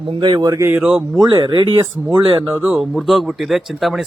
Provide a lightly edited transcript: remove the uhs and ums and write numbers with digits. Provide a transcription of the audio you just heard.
ಮುಂಗೈವರೆಗೆ ಇರೋ ಮೂಳೆ, ರೇಡಿಯಸ್ ಮೂಳೆ ಅನ್ನೋದು ಮುರಿದೋಗ್ಬಿಟ್ಟಿದೆ. ಚಿಂತಾಮಣಿ.